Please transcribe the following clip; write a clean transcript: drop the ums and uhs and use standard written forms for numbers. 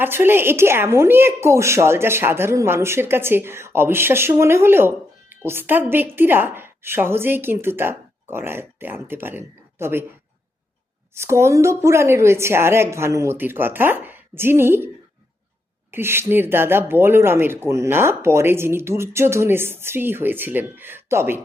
আসলে এটি এমনই এক কৌশল যা সাধারণ মানুষের কাছে অবিশ্বাস্য মনে হলেও ওস্তাদ ব্যক্তিরা সহজেই কিন্তু তা করায়ত্তে আনতে পারেন। তবে স্কন্দ পুরাণে রয়েছে আর এক ভানুমতির কথা, যিনি কৃষ্ণের দাদা বলরামের কন্যা, পরে যিনি দুর্যোধনের স্ত্রী হয়েছিলেন। তবে